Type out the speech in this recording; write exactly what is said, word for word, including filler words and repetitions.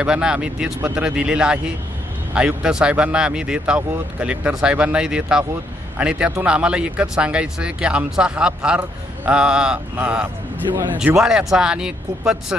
साहेबांना आम्ही तेच पत्र दिलेलं आहे, आयुक्त साहेबांना आम्ही देत आहोत, कलेक्टर साहेबांनाही देत आहोत. आणि त्यातून आम्हाला एकच सांगायचं आहे की आमचा हा फार जिव्हाळ्याचा आणि खूपच.